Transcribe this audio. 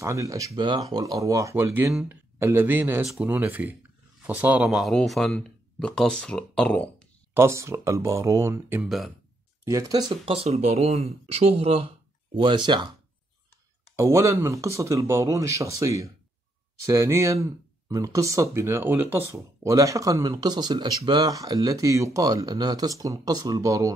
عن الأشباح والأرواح والجن الذين يسكنون فيه، فصار معروفا بقصر الرعب، قصر البارون إمبان. يكتسب قصر البارون شهرة واسعة، أولا من قصة البارون الشخصية، ثانيا من قصة بنائه لقصره، ولاحقا من قصص الأشباح التي يقال أنها تسكن قصر البارون.